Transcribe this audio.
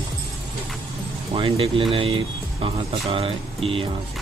Point देख लेना है ये कहाँ तक आ रहा है, ये यहाँ से।